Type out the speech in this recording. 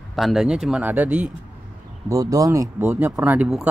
Tandanya cuman ada di baut doang nih, bautnya pernah dibuka.